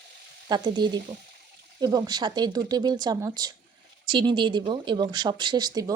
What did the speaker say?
তাতে দিয়ে দিব এবং সাথে 2 টেবিল চামচ চিনি দিয়ে দিব এবং সবশেষ দিব।